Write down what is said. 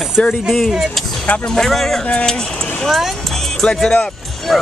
Dirty D. Happy Memorial Day. One. Flex it up.